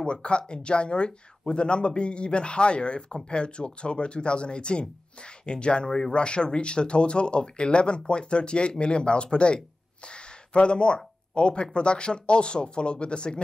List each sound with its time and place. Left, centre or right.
0.0 s speech: left
5.9 s speech: centre
6.1 s speech: left